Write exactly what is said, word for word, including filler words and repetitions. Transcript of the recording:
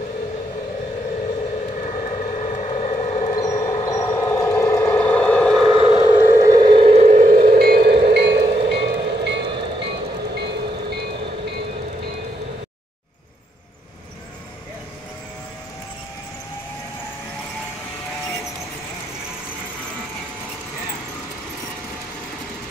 (no speech)